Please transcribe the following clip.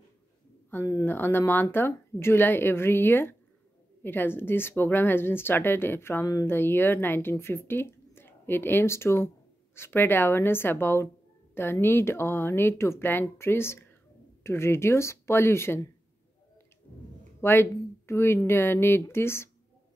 On the month of July every year. This program has been started from the year 1950. It aims to spread awareness about the need to plant trees to reduce pollution. Why do we need this?